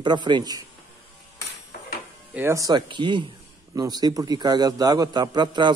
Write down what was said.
Pra frente. Essa aqui, não sei por que cargas d'água tá pra trás.